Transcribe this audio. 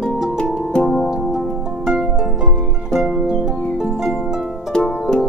(no speech)